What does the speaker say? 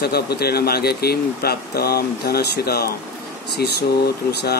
પુત્રેણ માર્ગે કિમ પ્રાપ્તમ? ધનસ્યુત. શિશો તૃષા.